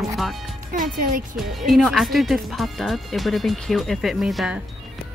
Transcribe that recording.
Clock. That's really cute. You know, after this popped up, it would have been cute if it made the.